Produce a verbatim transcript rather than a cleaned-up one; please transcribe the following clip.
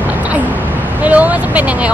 ไม่รู้ว่ามันจะเป็นยังไง